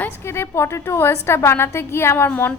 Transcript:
আজকের এই পটেটো ওয়েজটা বানাতে গিয়ে আমার মন।